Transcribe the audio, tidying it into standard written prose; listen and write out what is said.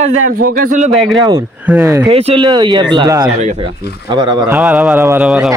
দেন, focus হলো background, face হলো ইয়ে ব্লার। আবার আবার। আবার আবার আবার আবার।